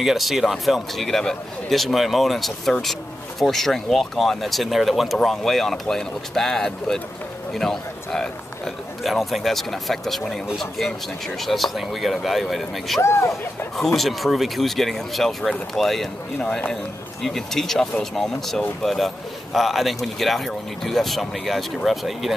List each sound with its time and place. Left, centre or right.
0.0 s a man's voice: centre
13.0 s speech: left
13.9 s a man's voice: centre